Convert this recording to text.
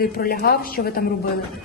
Пролягав, що ви там робили?